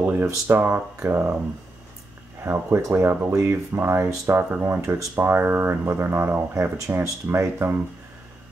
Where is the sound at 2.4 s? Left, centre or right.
Right.